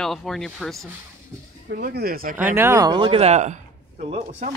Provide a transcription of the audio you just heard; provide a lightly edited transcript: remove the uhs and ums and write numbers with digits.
California person. But look at this. I can't I know. Look at that. Some